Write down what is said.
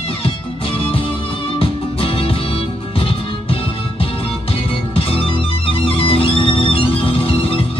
(no speech)